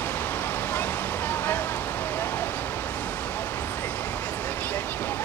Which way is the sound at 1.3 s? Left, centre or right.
Left.